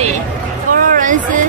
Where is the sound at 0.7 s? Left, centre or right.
Right.